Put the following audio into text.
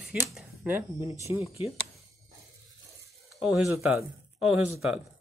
Fita, né? Bonitinho aqui. Olha o resultado. Olha o resultado.